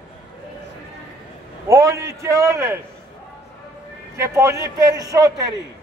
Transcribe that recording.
Όλοι και όλες και πολύ περισσότεροι.